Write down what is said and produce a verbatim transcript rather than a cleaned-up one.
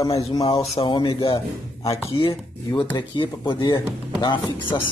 Mais uma alça ômega aqui e outra aqui para poder dar uma fixação.